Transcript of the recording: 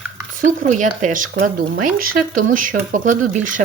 Цукру я теж кладу менше, тому що покладу більше.